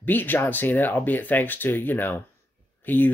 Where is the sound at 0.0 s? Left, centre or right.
Left.